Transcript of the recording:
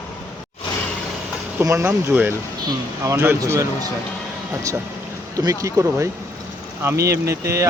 তোমার নাম জুয়েল? আমার নাম জুয়েল হোসেন। আচ্ছা, তুমি কি করো ভাই? আমি এমনিতে